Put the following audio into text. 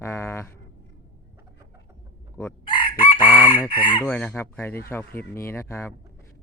กดติดตามให้ผมด้วยนะครับ ใครที่ชอบคลิปนี้นะครับ